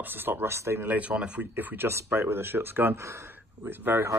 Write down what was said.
To stop rust staining later on if we just spray it with a Schutz gun. It's very hard.